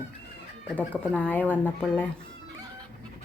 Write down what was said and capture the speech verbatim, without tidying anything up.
അപ്പോൾ ഇതൊക്കെ ഇപ്പോൾ നായ വന്നപ്പോഴുള്ള.